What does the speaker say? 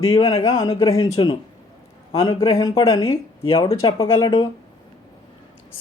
దీవెనగా అనుగ్రహించును. అనుగ్రహింపడని ఎవడు చెప్పగలడు?